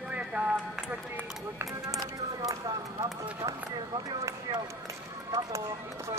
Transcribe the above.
メーター、菊池57秒43、ラップ35秒14、佐藤1分。